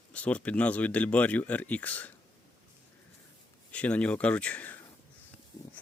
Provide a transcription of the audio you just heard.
Сорт під назвою Дельбаріо RX. Ще на нього кажуть.